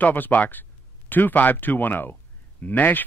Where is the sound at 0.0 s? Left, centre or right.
Left.